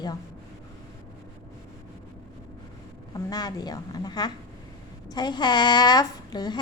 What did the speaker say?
ยว ทำหน้าเดียวนะคะ ใช้ have หรือ